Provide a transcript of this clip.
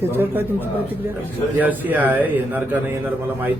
त्याच्यावर काय तुमची प्रतिक्रिया? स्थिती अशी आहे, येणार का नाही येणार मला माहित.